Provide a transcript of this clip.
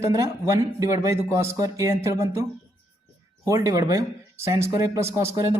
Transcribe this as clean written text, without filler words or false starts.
ಅಂತಂದ್ರೆ one divide by ಇದು cos square A ಅಂತೇಳಿ ಬಂತು, whole divide by sine square A plus cos square ಅಂದ್ರೆ.